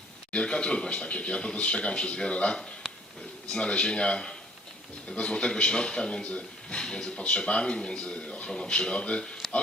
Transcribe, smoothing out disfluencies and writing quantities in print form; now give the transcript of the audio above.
Wielka trudność, tak jak ja to dostrzegam przez wiele lat, znalezienia tego złotego środka między potrzebami, między ochroną przyrody, ale